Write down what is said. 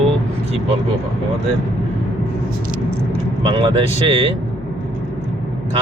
কি বলবো, আমাদের বাংলাদেশে।